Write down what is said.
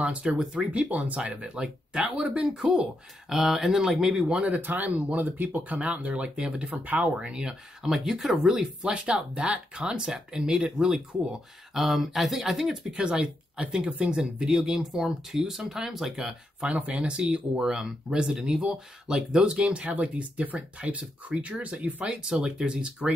Monster with three people inside of it. Like, that would have been cool. And then like maybe one at a time, one of the people come out and they're like, they have a different power. And, you know, I'm like, you could have really fleshed out that concept and made it really cool. I think it's because I think of things in video game form too sometimes, like Final Fantasy or Resident Evil. Like those games have like these different types of creatures that you fight. So like there's these great